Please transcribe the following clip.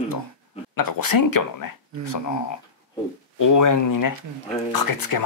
と、なんかこう選挙のね、その応援にね駆けつけ。